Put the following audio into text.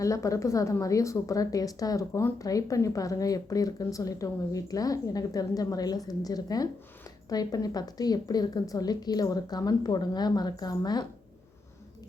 நல்லா பருப்பு சாதம் மாதிரியே சூப்பராக டேஸ்ட்டாக இருக்கும். ட்ரை பண்ணி பாருங்கள் எப்படி இருக்குன்னு சொல்லிட்டு உங்கள் வீட்டில். எனக்கு தெரிஞ்ச முறையில் செஞ்சுருக்கேன். ட்ரை பண்ணி பார்த்துட்டு எப்படி இருக்குன்னு சொல்லி கீழே ஒரு கமெண்ட் போடுங்க மறக்காமல்.